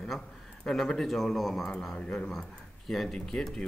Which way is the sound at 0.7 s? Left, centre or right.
Centre.